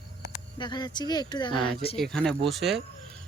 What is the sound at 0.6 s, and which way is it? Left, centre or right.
Speech, centre.